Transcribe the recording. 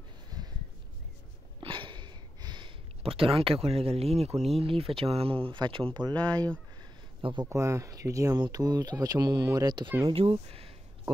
Porterò anche quelle galline, i conigli, faccio un pollaio. Dopo qua chiudiamo tutto, facciamo un muretto fino giù.